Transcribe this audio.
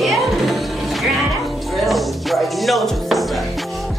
Yeah, it's dried out. No juices left.